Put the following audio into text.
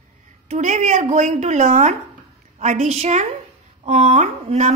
Today we are going to learn addition on